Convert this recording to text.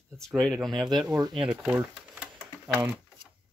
That's great. I don't have that, and a cord.